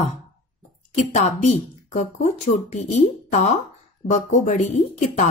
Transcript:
किताबी, क को छोटी ई ता, ब को बड़ी ई किताबी।